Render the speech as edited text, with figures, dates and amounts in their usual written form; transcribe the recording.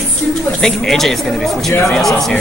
I think AJ is going to be switching to ZSS here.